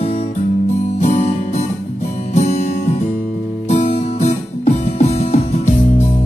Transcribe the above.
(no speech)